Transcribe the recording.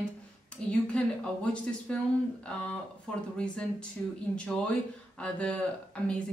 You can watch this film for the reason to enjoy the amazing.